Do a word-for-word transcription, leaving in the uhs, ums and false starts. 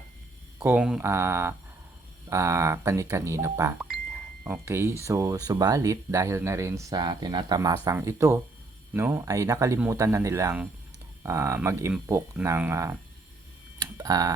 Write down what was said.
Kung uh, uh, kani-kanino pa. Okay, so subalit dahil na rin sa tinatamasang ito, no, ay nakalimutan na nilang uh, mag-impok ng uh, uh,